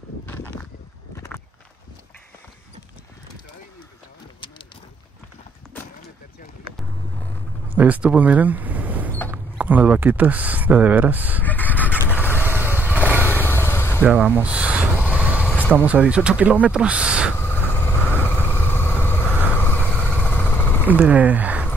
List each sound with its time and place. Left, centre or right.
1.1 s a sound: left
7.7 s speech: right
11.4 s vehicle: left
12.1 s vehicle: left
12.4 s vehicle: right
13.2 s vehicle: left
14.0 s vehicle: right
15.7 s speech: right
17.4 s vehicle: left
19.9 s vehicle: left
20.9 s speech: right